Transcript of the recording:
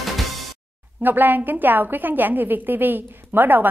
Ngọc Lan kính chào quý khán giả Người Việt TV. Mở đầu.